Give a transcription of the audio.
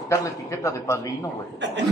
Quitar la etiqueta de padrino, güey.